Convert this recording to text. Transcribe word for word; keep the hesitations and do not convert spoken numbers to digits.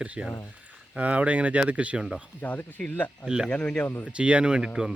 കൃഷിയാണ്. ആ, അവിടെ എങ്ങനെ ജാതി കൃഷിയുണ്ടോ? ജാതി കൃഷി ഇല്ല, അത് ഇല്ല. ചെയ്യാൻ വേണ്ടിയാ വന്നത്. ചെയ്യാൻ വേണ്ടിയിട്ട് വന്നത്.